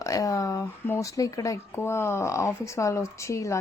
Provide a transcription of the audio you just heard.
Mostly ఇక్కడ ఎక్కువ office వాళ్ళు వచ్చి.